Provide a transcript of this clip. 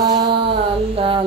La.